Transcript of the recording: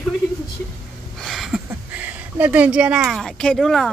Leej twg ntsia na, Khe Dub los?